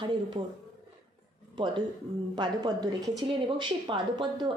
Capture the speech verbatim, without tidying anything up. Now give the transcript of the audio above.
উপর পদ পাদপদ্ম রেখেছিলেন এবং সেই পাদপদ্ম।